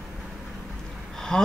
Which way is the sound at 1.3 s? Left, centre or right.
Centre.